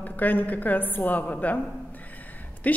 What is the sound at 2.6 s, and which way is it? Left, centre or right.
Speech, left.